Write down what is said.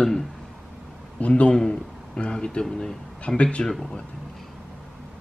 운동을 하기 때문에 단백질을 먹어야 돼요.